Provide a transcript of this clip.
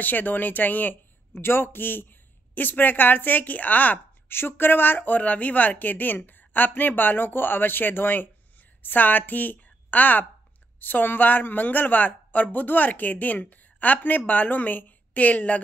अवश्य धोने चाहिए, जो कि इस प्रकार से है कि आप शुक्रवार और रविवार के दिन अपने बालों को अवश्य धोएं। साथ ही आप सोमवार, मंगलवार और बुधवार के दिन अपने बालों में तेल लगा।